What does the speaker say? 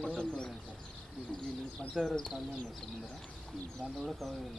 Cover అయింది sir. ఈ Panchayati Raj colony ఉంది సార్ ముందర, దాంట్లో కూడా కవర్ అయింది.